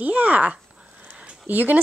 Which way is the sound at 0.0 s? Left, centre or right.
Right.